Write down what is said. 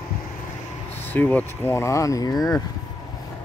See what's going on here.